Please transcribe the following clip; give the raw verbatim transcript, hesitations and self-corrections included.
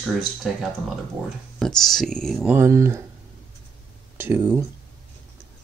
Screws to take out the motherboard. Let's see, one, two,